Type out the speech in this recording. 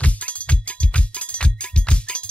(no speech)